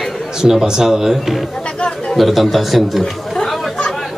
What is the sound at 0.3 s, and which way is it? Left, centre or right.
A man's voice, centre.